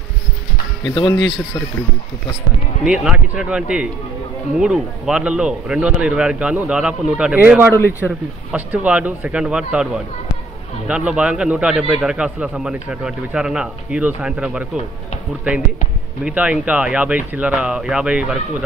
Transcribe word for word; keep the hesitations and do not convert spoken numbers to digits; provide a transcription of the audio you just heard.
ఎంతమంది చేశారు సార్ ఇప్పుడు ఇప్పుడు ప్రస్తుతానికి? నీ నాకు ఇచ్చినటువంటి మూడు వార్డులలో రెండు వందల ఇరవై ఆరు గాను దాదాపు నూట డెబ్బై ఏ వార్డులు ఇచ్చారు? First ward, second ward, third ward. దాంట్లో భాగంగా నూట డెబ్బై దరఖాస్తులకు సంబంధించినటువంటి విచారణ ఈ రోజు సాయంత్రం వరకు పూర్తయింది. మిగతా ఇంకా యాభై చిల్లర యాభై వరకు.